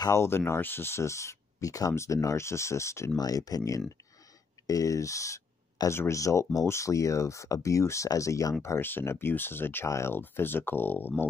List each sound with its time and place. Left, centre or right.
0.1 s speech: left
3.2 s speech: left
4.6 s speech: left
8.6 s speech: left
9.8 s speech: left
10.1 s speech: left